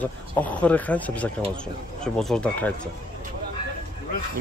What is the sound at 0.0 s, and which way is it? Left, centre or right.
Speech, centre.